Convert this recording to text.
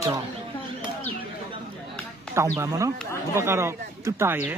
ကျော်တောင်ပံပေါ့နော်ဟိုဘက်ကတော့တုတရဲ့။